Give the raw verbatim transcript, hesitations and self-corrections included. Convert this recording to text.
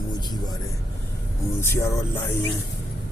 မိုးကြီးပါတယ်ဟိုဆရာတော်လာရင်။